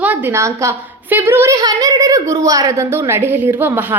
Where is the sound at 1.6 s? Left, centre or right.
Right.